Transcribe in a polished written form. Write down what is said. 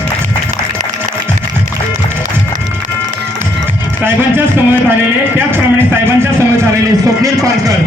साहेबांच्या समवेत आलेले, त्याचप्रमाणे साहेबांच्या समवेत आलेले स्वप्नील पालकर.